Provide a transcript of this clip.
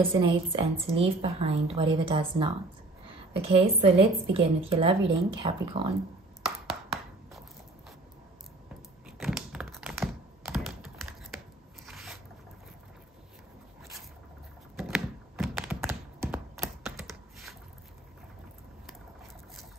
Resonates and to leave behind whatever does not. Okay, so let's begin with your love reading, Capricorn.